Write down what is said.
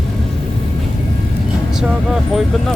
기차가 거의 끝나.